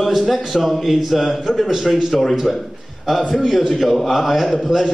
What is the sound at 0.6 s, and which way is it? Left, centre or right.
A man's voice, centre.